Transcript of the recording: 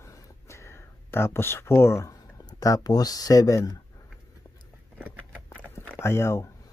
Tapos 4. Tapos 7. Ayaw.